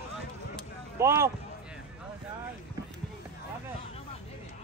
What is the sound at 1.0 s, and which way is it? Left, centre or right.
Speech, centre.